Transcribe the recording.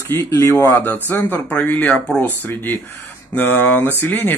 Левада-центр провели опрос среди населения.